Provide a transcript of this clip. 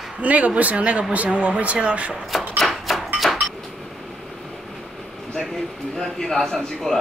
那个不行，那个不行，我会切到手。你现在可以拿相机过来。